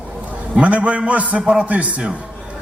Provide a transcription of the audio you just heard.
Ми не боїмось сепаратистів.